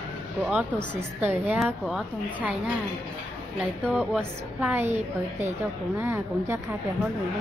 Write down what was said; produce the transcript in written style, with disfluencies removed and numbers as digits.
Kuv ob tug sister thiab kuv ob tug ntxhais na, lawv tuaj ua surprise birthday rau kuv na, kuv ncaj qha pem hauj lwm.